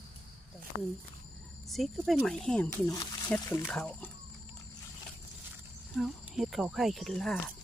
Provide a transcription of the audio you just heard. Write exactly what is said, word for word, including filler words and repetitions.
ดอกหนึ่ง สีก็ไปใหม่แห้งพี่น้องเฮ็ดผึ่งเขา เอาเฮ็ดเขาไข่ขึ้นล่า